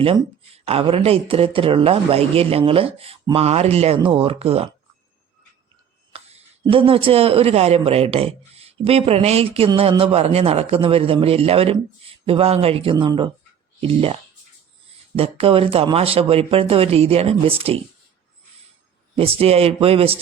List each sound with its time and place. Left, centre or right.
0.0 s speech: right
6.1 s speech: right
19.1 s speech: right